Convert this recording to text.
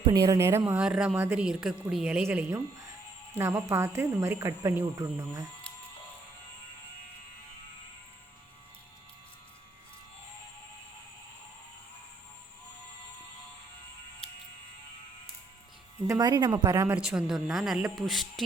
இப்போ நிறம் நிறம் மாறுற மாதிரி இருக்கக்கூடிய இலைகளையும் நாம் பார்த்து இந்த மாதிரி கட் பண்ணி விட்டுடணுங்க. இந்த மாதிரி நம்ம பராமரித்து வந்தோம்னா நல்ல புஷ்டி.